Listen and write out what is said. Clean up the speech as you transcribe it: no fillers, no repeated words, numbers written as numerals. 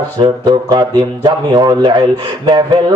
তো কাদিম জামিউল ইলম। মেহফিল।